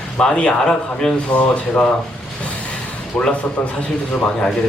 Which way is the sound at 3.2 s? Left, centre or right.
Left.